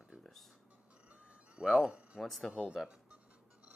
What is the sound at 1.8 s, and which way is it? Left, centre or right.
Speech, centre.